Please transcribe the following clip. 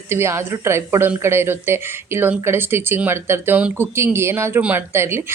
ಆದರೂ ಟ್ರೈಪೋಡ್ ಒಂದು ಕಡೆ ಇರುತ್ತೆ, ಇಲ್ಲೊಂದು ಕಡೆ ಸ್ಟಿಚಿಂಗ್ ಮಾಡ್ತಾ ಇರ್ತೀವಿ, ಅವ್ನು ಕುಕ್ಕಿಂಗ್ ಏನಾದರೂ ಮಾಡ್ತಾ ಇರಲಿ.